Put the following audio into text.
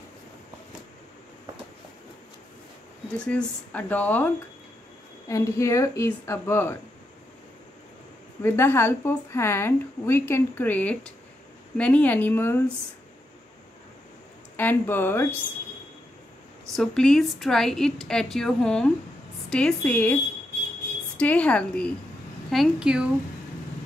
This is a dog and here is a bird. With the help of hand, we can create many animals and birds. So please try it at your home. Stay safe, stay healthy. Thank you.